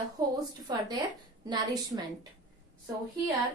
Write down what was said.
Host for their nourishment. So here